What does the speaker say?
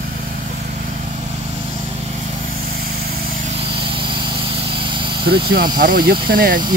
그렇지만 바로 옆편에